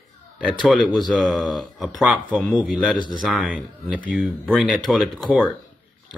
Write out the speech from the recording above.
That toilet was a prop for a movie, Letters Design. And if you bring that toilet to court,